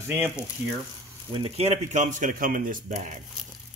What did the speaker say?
Example here, when the canopy comes, it's going to come in this bag.